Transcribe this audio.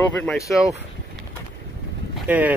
Drove it myself, and